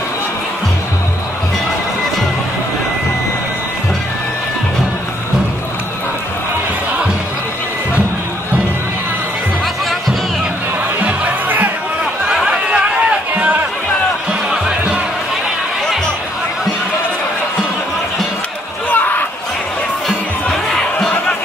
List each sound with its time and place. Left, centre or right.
11.0 s music: right
12.4 s chatter: right
14.5 s music: centre
18.9 s a sound: left